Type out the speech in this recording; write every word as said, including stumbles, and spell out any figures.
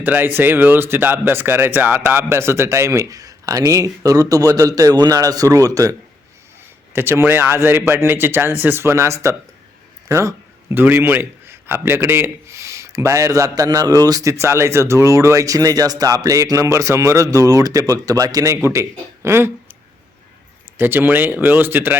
राहायचं आहे, व्यवस्थित अभ्यास करायचा. आता अभ्यासाचा टाईम आहे आणि ऋतू बदलतोय, उन्हाळा सुरू होतोय, त्याच्यामुळे आजारी पडण्याचे चान्सेस पण असतात. हां, धुळीमुळे आपल्याकडे बाहेर जाताना व्यवस्थित चालायचं, धूळ उडवायची नाही जास्त. आपल्या एक नंबर समोरच धूळ उडते फक्त, बाकी नाही कुठे. हं? त्याच्यामुळे व्यवस्थित राहायचं.